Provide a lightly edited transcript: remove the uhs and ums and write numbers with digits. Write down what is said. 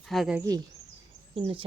ಹಾಗಾಗಿ ಇನ್ನು.